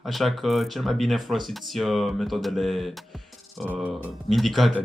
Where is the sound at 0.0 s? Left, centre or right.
Centre.